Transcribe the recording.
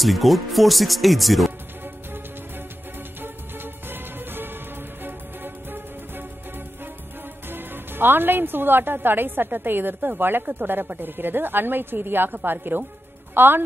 Link code 4680. Online சூதாட்ட தடை சட்டத்தை எதிர்த்து வழக்கு தொடரப்பட்டிருக்கிறது. அண்மை செய்தியாக பார்க்கிறோம்.